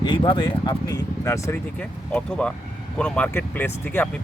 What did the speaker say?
এইভাবে আপনি নার্সারি থেকে অথবা কোনো মার্কেট প্লেস থেকে আপনি।